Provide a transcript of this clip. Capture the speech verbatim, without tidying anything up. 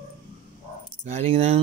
Galing ng